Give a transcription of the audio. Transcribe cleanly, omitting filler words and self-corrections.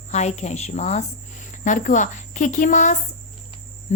拝見します။ နောက်တစ်ခုက 聞きます။